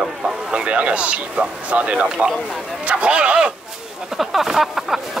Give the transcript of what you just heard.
200，两块红400，三块600，10块了。